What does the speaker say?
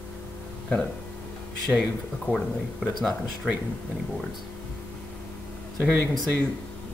kind of shave accordingly, but it's not going to straighten any boards. So here you can see